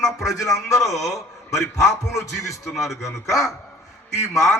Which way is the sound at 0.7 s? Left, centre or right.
Left.